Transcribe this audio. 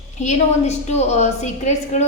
ಏನೋ ಒಂದಿಷ್ಟು ಸೀಕ್ರೆಟ್ಸ್ಗಳು.